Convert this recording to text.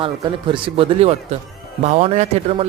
मालकाने फरशी बदलली वाटतं. भावानो, या थिएटरमधल्या.